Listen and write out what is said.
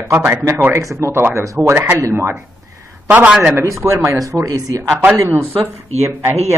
قطعت محور X في نقطة واحدة بس، هو ده حل المعادلة. طبعا لما b square minus 4 ac أقل من الصفر يبقى هي.